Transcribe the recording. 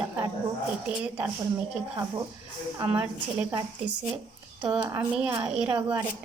কাটবো, কেটে তারপর মেখে খাবো। আমার ছেলে কাটতেছে। তো আমি এর আগে আরেকটা।